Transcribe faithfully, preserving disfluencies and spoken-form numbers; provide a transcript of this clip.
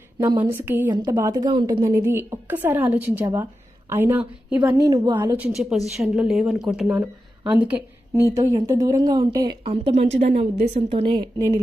నా మనసుకి ఎంత బాధగా ఉంటుందనేది ఒక్కసారి ఆలోచించావా? అయినా ఇవన్నీ నువ్వు ఆలోచించే పొజిషన్లో లేవనుకుంటున్నాను. అందుకే నీతో ఎంత దూరంగా ఉంటే అంత మంచిదన్న ఉద్దేశంతోనే నేను.